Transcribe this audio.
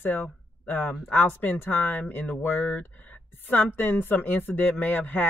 I'll spend time in the Word. Some incident may have happened.